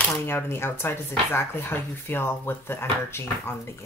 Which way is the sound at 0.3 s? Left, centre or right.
Left.